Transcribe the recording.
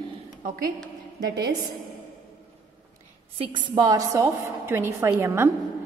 Okay, that is 6 bars of 25 mm.